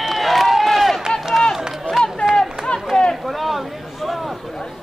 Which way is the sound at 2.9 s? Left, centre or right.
Centre.